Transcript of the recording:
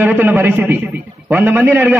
జరుగుతున్న పరిస్థితి. 100 మందిని అడిగి.